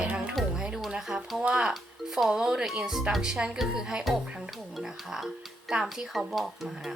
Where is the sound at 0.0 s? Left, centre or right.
Centre.